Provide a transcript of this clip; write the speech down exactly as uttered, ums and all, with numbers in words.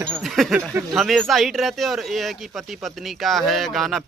हमेशा हिट रहते हैं। और ये है कि पति पत्नी का है गाना।